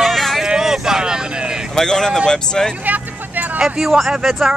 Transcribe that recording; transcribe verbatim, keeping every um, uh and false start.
Am I going on the website? You have to put that on. If you want, if it's all